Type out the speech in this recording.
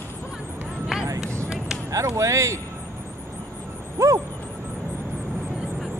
Nice. That away. Woo!